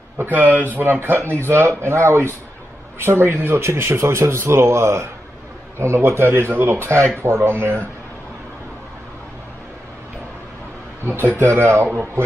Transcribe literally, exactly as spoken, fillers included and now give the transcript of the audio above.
Because when I'm cutting these up, and I always, for some reason, these little chicken strips always have this little, uh, I don't know what that is, that little tag part on there. I'm gonna take that out real quick.